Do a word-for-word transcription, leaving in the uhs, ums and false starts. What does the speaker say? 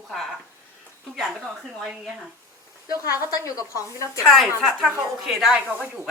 ลูกค้า ทุกอย่างก็ต้องเอาขึ้นไว้อย่างเงี้ยค่ะ ลูกค้าก็ต้องอยู่กับของที่เราเก็บ ใช่ เข้ามา ถ้าถ้าเขาโอเคได้เขาก็อยู่